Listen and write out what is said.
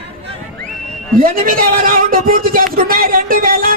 ఎనిమిదవ రౌండ్ పూర్తి చేసుకున్నాయి. 2000.